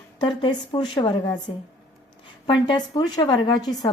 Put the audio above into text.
तर ते स्पृश्य वर्गाचे. पण त्या स्पृश्य वर्गाची.